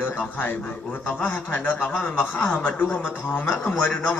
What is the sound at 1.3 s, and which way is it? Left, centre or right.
Speech, left.